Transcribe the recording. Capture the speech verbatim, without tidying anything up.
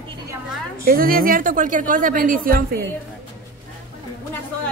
Eso sí es cierto, cualquier cosa es bendición, fíjate.